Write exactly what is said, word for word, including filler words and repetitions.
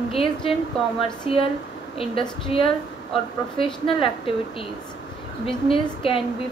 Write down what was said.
Engaged in commercial, industrial or professional activities. Business can be